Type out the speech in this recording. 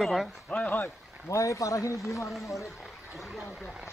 হয়, মই এই পাৰাখিনি দিম আৰু নহ'লে।